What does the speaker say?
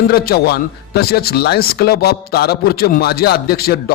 चव्हाण तसेच Lions club of तारापूरचे माजी अध्यक्ष.